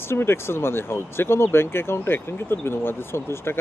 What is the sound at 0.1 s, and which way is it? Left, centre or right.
Speech, left.